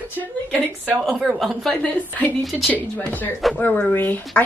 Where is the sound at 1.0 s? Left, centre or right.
Centre.